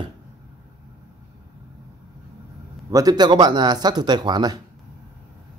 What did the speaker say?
Và tiếp theo các bạn xác thực tài khoản này.